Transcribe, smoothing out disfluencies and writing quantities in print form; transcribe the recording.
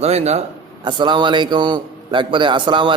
అర్థమైందా? అస్సలాము అలైకుం లేకపోతే అస్సలాము.